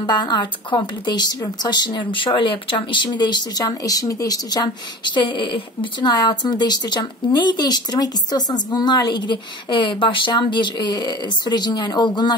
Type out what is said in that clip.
Ben artık komple değiştiriyorum, taşınıyorum, şöyle yapacağım, işimi değiştireceğim, eşimi değiştireceğim, işte bütün hayatımı değiştireceğim. Neyi değiştirmek istiyorsanız bunlarla ilgili başlayan bir sürecin, yani.